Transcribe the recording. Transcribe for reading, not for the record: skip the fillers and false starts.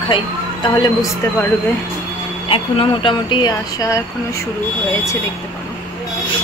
খাই তাহলে বুঝতে পারবে। এখনো মোটামুটি আসা এখনো শুরু হয়েছে, দেখতে পারো।